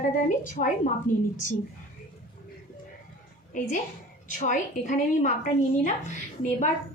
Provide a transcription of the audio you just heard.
আমি 6 মাপ নিয়ে নিচ্ছি। এই যে 6, এখানে আমি মাপটা নিয়ে নিলাম। নেবার